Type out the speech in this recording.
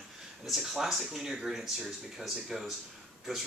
And it's a classic linear gradient series because it goes from